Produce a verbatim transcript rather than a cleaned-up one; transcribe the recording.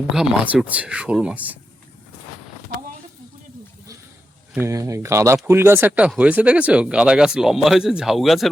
ঘা মাছ উঠছে, শোল মাছ। হ্যাঁ, গাঁদা ফুল গাছ একটা হয়েছে দেখেছো? গাঁদা গাছ লম্বা হয়েছে, ঝাউ গাছের।